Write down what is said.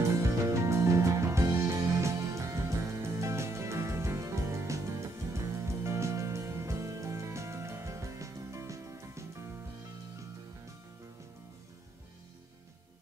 (no speech)